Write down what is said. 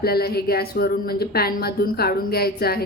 आपल्याला हे गॅसवरून म्हणजे पॅनमधून काढून घ्यायचं आहे.